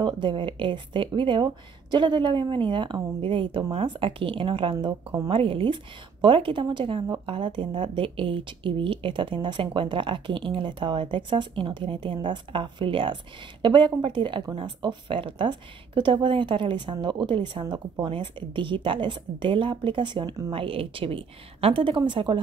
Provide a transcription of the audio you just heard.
De ver este video, yo les doy la bienvenida a un videito más aquí en Ahorrando con Marielis. Por aquí estamos llegando a la tienda de H-E-B. Esta tienda se encuentra aquí en el estado de Texas y no tiene tiendas afiliadas. Les voy a compartir algunas ofertas que ustedes pueden estar realizando utilizando cupones digitales de la aplicación MyHEB. Antes de comenzar con las